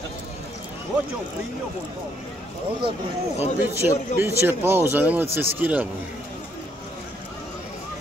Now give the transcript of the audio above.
Pa bit će pauza, nemojte se skirati.